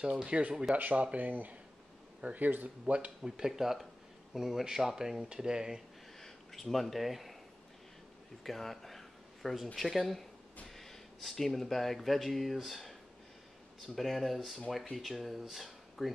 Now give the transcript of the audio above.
So here's what we got shopping, or here's what we picked up when we went shopping today, which is Monday. You've got frozen chicken, steam in the bag veggies, some bananas, some white peaches, green.